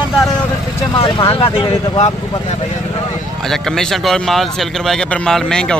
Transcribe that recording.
पीछे माल महंगा दी तो आपको पता है भैया। अच्छा, कमीशन को माल सेल करवाएगा फिर माल महंगा।